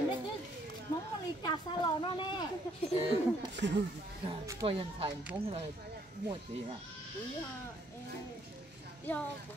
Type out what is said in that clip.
Mong li cả xa lò nó nè. Có nhân thành mong là mua gì mà. Do.